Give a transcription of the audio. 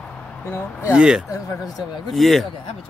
You know? Yeah. That's my first time. Like, Gucci. Okay, I have a